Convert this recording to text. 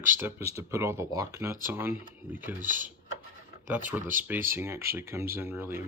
Next step is to put all the locknuts on, because that's where the spacing actually comes in really